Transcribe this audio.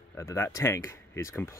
That tank is completely.